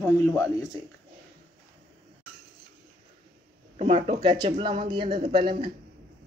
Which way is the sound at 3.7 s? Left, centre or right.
Right.